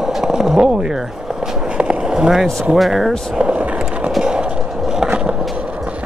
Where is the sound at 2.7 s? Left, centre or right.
Centre.